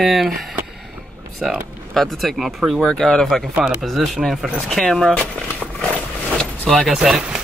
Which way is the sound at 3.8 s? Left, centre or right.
Centre.